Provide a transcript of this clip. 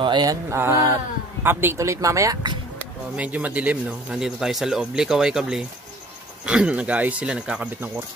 So, ayan, update ulit mamaya. So, medyo madilim, no? Nandito tayo sa loob. Bli, kaway ka, Bli. Nag-aayos sila, nagkakabit ng kurtina.